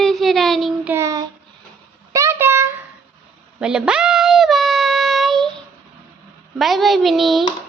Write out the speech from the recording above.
সে ডাইনিংটায়। Tata বলে, bye bye, bye bye বিনি।